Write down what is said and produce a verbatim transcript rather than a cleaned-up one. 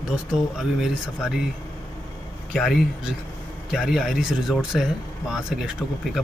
दोस्तों अभी मेरी सफारी क्यारी क्यारी आयरिस रिजॉर्ट से है, वहाँ से गेस्टों को पिकअप।